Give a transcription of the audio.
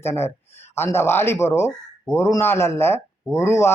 அந்த வாலிபரோ ஒரு நாள் அல்ல, ஒரு வாரம்.